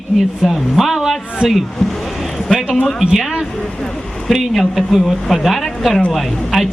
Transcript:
Молодцы! Поэтому я принял такой вот подарок, каравай. А